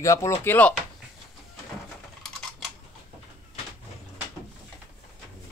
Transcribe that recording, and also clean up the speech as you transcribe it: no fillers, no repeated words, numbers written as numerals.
30 kilo.